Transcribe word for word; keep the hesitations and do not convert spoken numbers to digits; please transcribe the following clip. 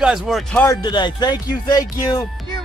Guys worked hard today. Thank you, thank you. You're